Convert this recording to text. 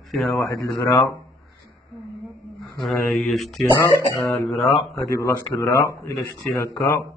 فيها واحد البرا، ها هي شتيها، ها البرا، هادي بلاصة البرا. الا شتي هكا.